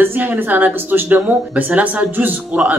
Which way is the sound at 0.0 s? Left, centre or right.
Right.